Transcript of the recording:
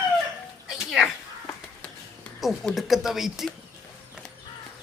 ഒടുക്കത്തെ വെയിറ്റ്.